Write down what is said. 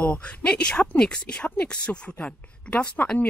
Nee, ich hab nix. Ich hab nix zu futtern. Du darfst mal an mir.